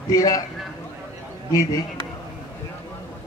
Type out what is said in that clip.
13 गेंदे।